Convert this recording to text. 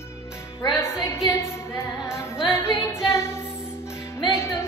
Press against them when we dance, make them.